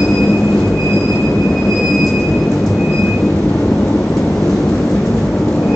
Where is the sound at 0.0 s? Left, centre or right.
Centre.